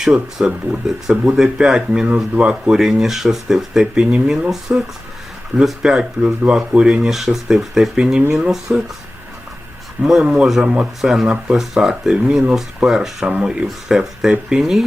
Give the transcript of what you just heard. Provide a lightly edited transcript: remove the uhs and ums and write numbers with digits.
Що це буде? Це буде 5 мінус 2 корінь із 6 в степені мінус х, плюс 5 плюс 2 корінь із 6 в степені мінус х. Ми можемо це написати в мінус першому і все в степені.